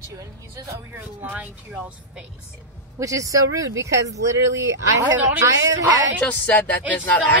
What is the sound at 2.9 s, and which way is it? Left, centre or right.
Speech, right.